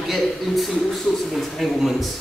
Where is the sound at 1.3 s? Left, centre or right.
Centre.